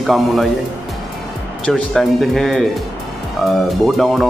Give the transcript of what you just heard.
Kam ulai jai. Church time te he bahut dangor dangor.